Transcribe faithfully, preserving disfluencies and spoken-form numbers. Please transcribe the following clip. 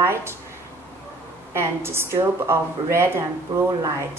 Light and strobe of red and blue light.